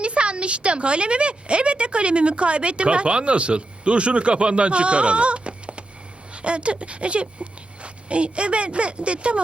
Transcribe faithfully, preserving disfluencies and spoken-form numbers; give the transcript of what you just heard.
Sanmıştım. Kalemimi? Elbette kalemimi kaybettim ben. Kafan nasıl? Dur şunu kafandan çıkaralım. Aa! E, t- şey, e, ben, ben de, tamam.